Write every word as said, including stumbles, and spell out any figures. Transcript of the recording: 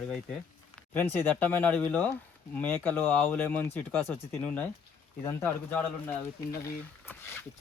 అడవి అయితే. ఫ్రెండ్స్, ఈ దట్టమైన అడవిలో మేకలు, ఆవులేమో చిటుకాసు వచ్చి తిని ఉన్నాయి. ఇదంతా అడుగు జాడలు ఉన్నాయి, అవి తిన్నవి.